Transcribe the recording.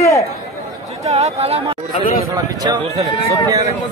थोड़ा पीछे।